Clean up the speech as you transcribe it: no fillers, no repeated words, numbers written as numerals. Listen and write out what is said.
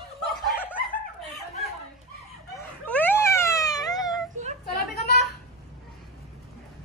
Salapi ka na!